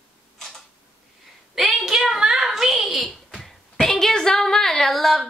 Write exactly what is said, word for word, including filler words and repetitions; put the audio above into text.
Thank you, mommy! Thank you so much. I love